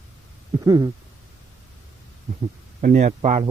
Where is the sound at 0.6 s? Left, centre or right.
Centre.